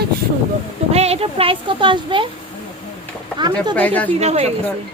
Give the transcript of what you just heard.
সুন্দর। তো ভাই, এটার প্রাইস কত আসবে? আমি তো দেখে ফিদা হয়ে গেছি।